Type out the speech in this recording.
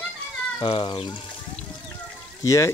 Here.